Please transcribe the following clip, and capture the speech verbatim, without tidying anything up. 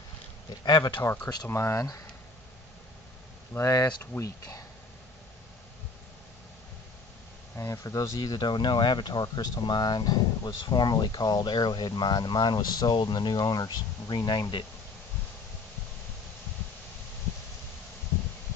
At Avatar Crystal Mine last week. And for those of you that don't know, Avatar Crystal Mine was formerly called Arrowhead Mine. The mine was sold and the new owners renamed it.